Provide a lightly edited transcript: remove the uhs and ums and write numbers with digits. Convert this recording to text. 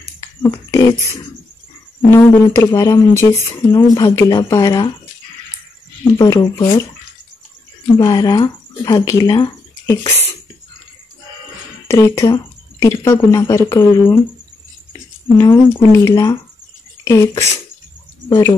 मग तेच 9 गुणोत्तर 12 म्हणजेच 9 भागीला 12 बरोबर 12 भागीला एक्स. तर इथं तिरपा गुणाकार करून 9 गुणिला एक्स बरोबर.